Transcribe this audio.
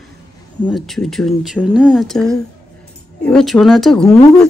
আমার চুচুন সোনাটা, এবার সোনাটা ঘুমোবে।